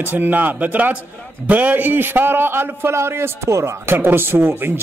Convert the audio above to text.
እና በጥራት በኢሻራ አልፈላ ሬስቶራንት ከቁርሱ።